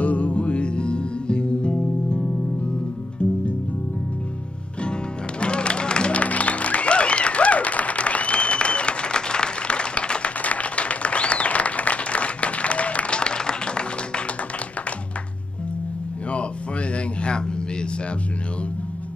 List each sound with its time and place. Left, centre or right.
0.0 s music: left
5.4 s music: left
6.1 s music: left
10.4 s applause: left
13.2 s music: left